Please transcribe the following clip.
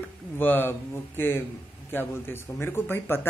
के क्या बोलते हैं इसको, मेरे को भाई पता।